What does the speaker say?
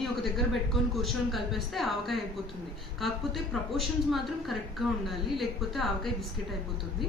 ఒక దగ్గర పెట్టుకొని కూర్చొని కలిపేస్తే ఆవకాయ అయిపోతుంది. కాకపోతే ప్రపోర్షన్స్ మాత్రం కరెక్ట్గా ఉండాలి, లేకపోతే ఆవకాయ బిస్కెట్ అయిపోతుంది.